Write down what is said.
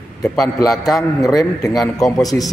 Depan belakang ngerem dengan komposisi.